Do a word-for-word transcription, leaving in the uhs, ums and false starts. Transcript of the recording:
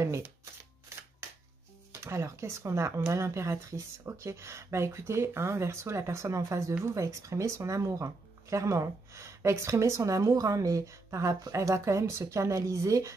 Alors, qu'est-ce qu'on a? On a l'impératrice. Ok. Bah écoutez, hein, Verseau, la personne en face de vous va exprimer son amour, hein, clairement. Va exprimer son amour, hein, mais par, elle va quand même se canaliser.